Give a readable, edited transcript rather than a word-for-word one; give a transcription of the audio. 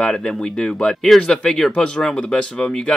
About it than we do. But here's the figure. It poses around with the best of them. You got